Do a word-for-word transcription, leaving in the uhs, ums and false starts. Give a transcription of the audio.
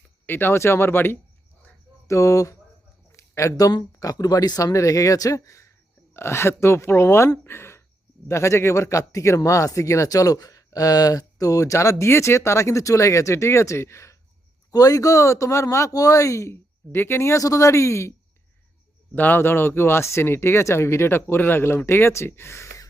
এটা হচ্ছে আমার বাড়ি। তো একদম কাকুর বাড়ির সামনে রেখে গেছে। আহ, তো প্রমাণ দেখা যাক এবার কার্তিকের মা আসে কিনা। চলো, আহ, তো যারা দিয়েছে তারা কিন্তু চলে গেছে, ঠিক আছে। কই গো তোমার মা কই? ডেকে নিয়ে আসো তো দাঁড়ি। দাঁড়াও দাঁড়াও, কেউ আসছে নি, ঠিক আছে। আমি ভিডিওটা করে রাখলাম, ঠিক আছে।